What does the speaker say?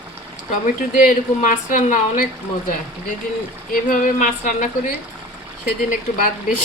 Tomato দিয়ে এরকম মাছ রান্না অনেক মজা। যেদিন এইভাবে মাছ রান্না করি সেদিন একটু ভাত বেশি।